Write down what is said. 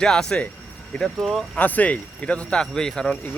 এটা আছে, এটা তো আছেই, এটা তো থাকবেই, কারণ।